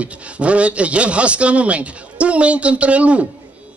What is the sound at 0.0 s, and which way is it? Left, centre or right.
A man's voice, right.